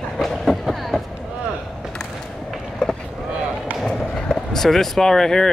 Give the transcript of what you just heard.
So this spot right here